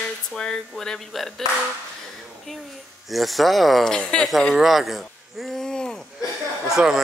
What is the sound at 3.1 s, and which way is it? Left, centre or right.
A man's voice, centre.